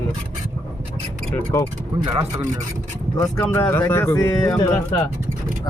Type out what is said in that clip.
কোন রাস্তা কোন? তো আজকে আমরা যাইতেছি আমরা। রাস্তা।